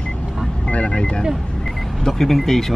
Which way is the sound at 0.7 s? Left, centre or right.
Left.